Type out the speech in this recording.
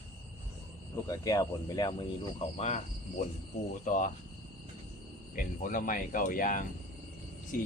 ลูกก็แก้บนไปแล้วมื้อนี้ลูกเขามาบนปูต่อ เป็นผลไม้เก้าอย่าง